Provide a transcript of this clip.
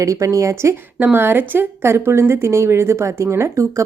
Ready பண்ணியாச்சு. நம்ம அரைச்ச கருப்புளுந்து திணை விழுது பார்த்தீங்கன்னா 2 கப்.